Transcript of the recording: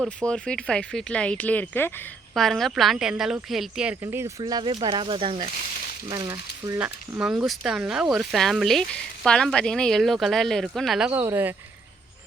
ஒரு 4 ஃபீட் 5 ஃபீட்டில் ஹைட்லேயே இருக்குது. பாருங்கள், பிளான்ட் எந்த அளவுக்கு ஹெல்த்தியாக இருக்குன்ட்டு. இது ஃபுல்லாகவே பராபா தாங்க. பாருங்கள், ஃபுல்லாக மங்குஸ்தானில் ஒரு ஃபேமிலி. பழம் பார்த்தீங்கன்னா எல்லோ கலரில் இருக்கும். நல்லா ஒரு.